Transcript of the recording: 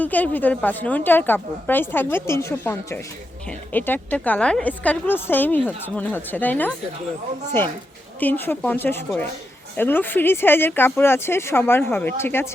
সিল্কের ভিতরে পাচ্ছেন, উইন্টার কাপড়, প্রাইস থাকবে 350। হ্যাঁ, এটা একটা কালার, স্কার্টগুলো সেমই হচ্ছে মনে হচ্ছে, তাই না? সেম, 350 করে। এগুলো ফ্রি সাইজের কাপড় আছে, সবার হবে, ঠিক আছে।